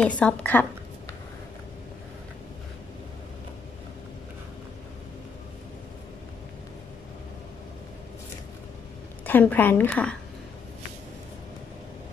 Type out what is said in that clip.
Ace of Cup Temperance ค่ะ